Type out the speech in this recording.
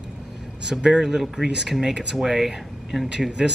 So very little grease can make its way into this